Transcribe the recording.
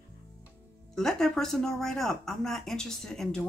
Let that person know right up, I'm not interested in doing